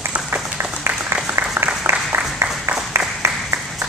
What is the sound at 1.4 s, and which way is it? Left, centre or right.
Applause, right.